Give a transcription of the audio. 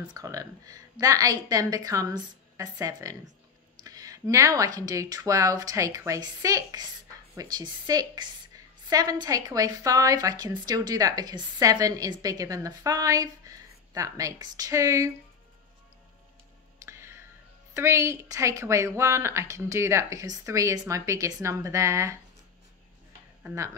Column. That 8 then becomes a 7. Now I can do 12 take away 6, which is 6. 7 take away 5, I can still do that because 7 is bigger than the 5. That makes 2. 3 take away 1, I can do that because 3 is my biggest number there. And that